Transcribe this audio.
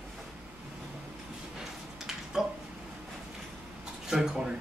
Oh. Try the corner.